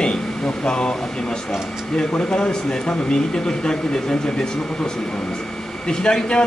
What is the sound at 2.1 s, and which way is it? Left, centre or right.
A man's voice, left.